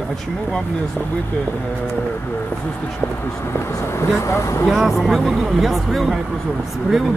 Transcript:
А чому вам не зробити зустрічну якусь, не написати листа, Я з приводу З приводу.